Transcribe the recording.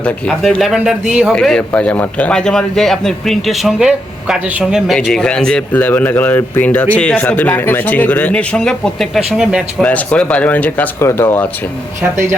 কি? আপনার ল্যাভেন্ডার দিয়ে হবে। এই যে পায়জামাটা, পায়জামার যে আপনার প্রিন্টের সঙ্গে কাজের সঙ্গে এই যে এখানে যে ল্যাভেন্ডার কালারের প্রিন্ট আছে, সাথে ম্যাচিং করে গ্রিনের সঙ্গে প্রত্যেকটার সঙ্গে ম্যাচ করা ম্যাচ করে পায়জামা নিচে কাজ করে দেওয়া আছে। সাথে এই যে।